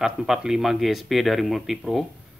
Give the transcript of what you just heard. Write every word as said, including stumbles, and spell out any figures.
K empat puluh lima G S B dari Multipro.